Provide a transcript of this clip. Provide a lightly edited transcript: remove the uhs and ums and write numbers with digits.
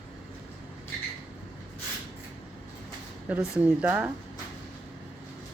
이렇습니다.